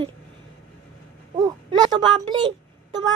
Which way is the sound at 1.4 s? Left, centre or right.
Centre.